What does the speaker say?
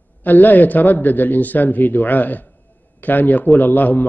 أن لا يتردد الإنسان في دعائه، كأن يقول اللهم.